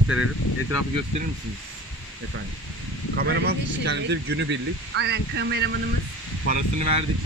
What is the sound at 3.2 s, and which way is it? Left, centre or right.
Speech, right.